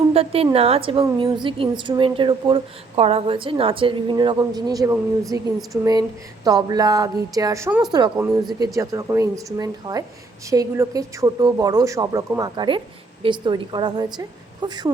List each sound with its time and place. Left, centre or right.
0.1 s a woman's voice: right
8.1 s speech: centre
8.6 s a woman's voice: centre